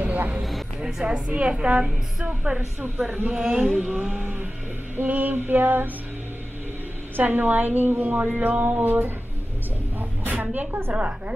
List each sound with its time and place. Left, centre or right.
0.0 s a sound: right
0.4 s a woman's voice: centre; by 3.4 s right
3.4 s a woman's voice: centre; by 5.9 s right
7.2 s a woman's voice: right
10.3 s a woman's voice: right